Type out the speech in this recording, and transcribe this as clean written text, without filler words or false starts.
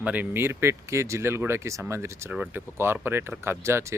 మరి మీర్పేట్కి జిల్లెలగూడకి సంబంధించినటువంటి ఒక కార్పొరేటర్ కబ్జా.